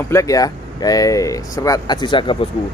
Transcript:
Black ya. Oke, serat Ajisaka bosku.